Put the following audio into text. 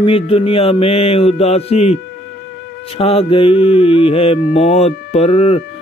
दुनिया में उदासी छा गई है मौत पर।